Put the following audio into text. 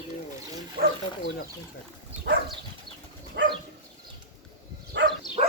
Oynasın.